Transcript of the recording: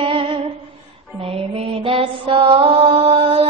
Maybe that's all.